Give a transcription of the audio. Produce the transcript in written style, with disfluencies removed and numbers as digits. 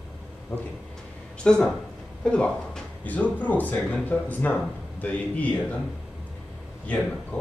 Ok. Šta znam? Pa ovako. Iz ovog prvog segmenta znam da je I1 jednako